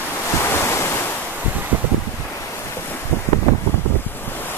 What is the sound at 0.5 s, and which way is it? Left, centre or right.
Waves, left.